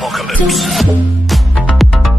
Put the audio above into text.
Apocalypse.